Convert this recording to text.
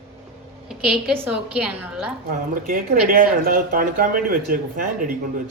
Cake soak ചെയ്യാനുള്ള. നമ്മുടെ cake ready ആയിട്ടുണ്ട്. അത് തണുക്കാൻ വേണ്ടി വെച്ചേക്കും. ഫാൻ റെഡി കൊണ്ട്.